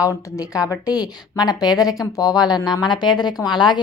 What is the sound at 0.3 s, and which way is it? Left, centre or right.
A woman's voice, left.